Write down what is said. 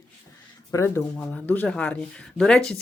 Придумала. Дуже гарні. До речі,